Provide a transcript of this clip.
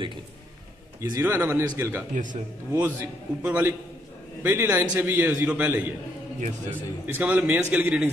देखें, ये जीरो है ना वर्नियर स्केल का। Yes sir. तो वो ऊपर वाली पहली लाइन से भी ये जीरो पहले ही है। Yes sir. इसका मतलब मेन स्केल की रीडिंग।